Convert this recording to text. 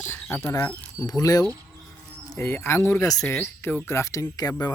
আপনারা ভুলেও এই আঙুর গাছে কেউ গ্রাফটিং ক্যাপ ব্যবহার।